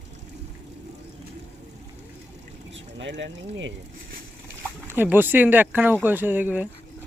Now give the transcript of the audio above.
Sonai landing নিয়েছে। এই বসছি কিন্তু একখানা হুক হয়েছে দেখবে।